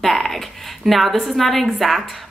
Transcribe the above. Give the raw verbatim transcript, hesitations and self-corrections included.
Bag. Now, this is not an exact